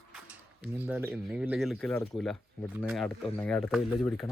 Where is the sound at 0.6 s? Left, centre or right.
Centre.